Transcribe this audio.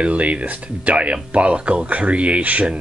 Latest diabolical creation.